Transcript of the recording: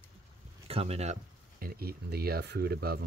coming up and eating the food above them.